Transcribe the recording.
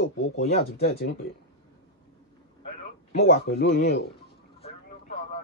Òpó kò yín àti tẹ́ ẹ̀ tí ń pè. Mo wà pẹ̀lú yín o.